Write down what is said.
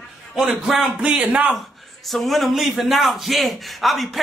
On the ground bleeding out. So when I'm leaving out, yeah, I be.